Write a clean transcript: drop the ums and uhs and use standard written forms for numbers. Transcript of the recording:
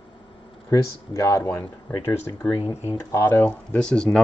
Chris Godwin. Right there's the green ink auto. This is